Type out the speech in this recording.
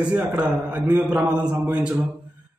అక్కడ అగ్ని ప్రమాదం సంభవించడం.